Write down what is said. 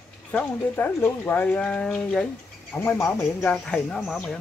Sao ông đi tới lui hoài vậy? Ông mới mở miệng ra, thầy nó mở miệng.